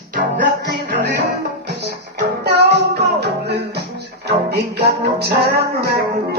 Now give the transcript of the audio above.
Nothing to lose, no more blues. Ain't got no time to write.